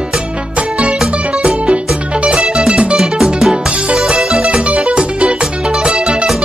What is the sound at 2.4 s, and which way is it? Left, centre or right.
Music, centre.